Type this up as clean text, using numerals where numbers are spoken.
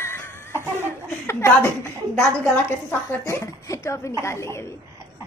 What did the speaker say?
दादू दादू गला कैसे साफ करते हैं? टॉफी निकाल लेंगे अभी।